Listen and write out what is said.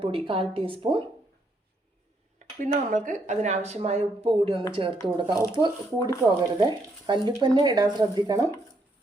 പൊടി 1/4 ടീസ്പൂൺ. പിന്നെ നമ്മൾക്ക് അതിനാവശ്യമായ ഉപ്പ് കൂടി ഒന്ന് ചേർത്ത് കൊടുക്കാം. ഉപ്പ് കൂടി പോകരുത്, കല്ലുപ്പ് തന്നെ ഇടാൻ ശ്രദ്ധിക്കണം.